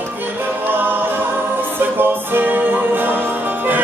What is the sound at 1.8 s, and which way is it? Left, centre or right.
Music, right.